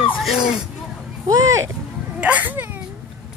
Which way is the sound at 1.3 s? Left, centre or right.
Right.